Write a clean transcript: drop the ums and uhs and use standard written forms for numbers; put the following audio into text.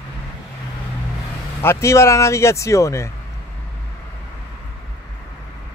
Attiva la navigazione.